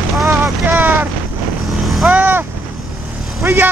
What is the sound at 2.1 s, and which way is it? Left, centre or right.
Speech, right.